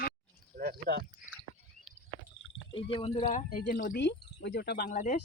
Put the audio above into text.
এই যে বন্ধুরা, এই যে নদী, ওই যে ওটা বাংলাদেশ।